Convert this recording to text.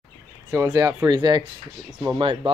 This one's out for his ex. It's my mate.